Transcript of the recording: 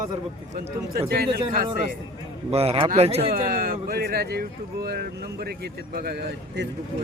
पण तुमचं चॅनल खास आहे. बरं, आपला बळीराजा युट्यूबवर नंबर एक येतात बघा, फेसबुकवर.